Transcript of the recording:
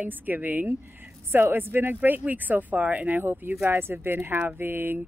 Thanksgiving. So it's been a great week so far, and I hope you guys have been having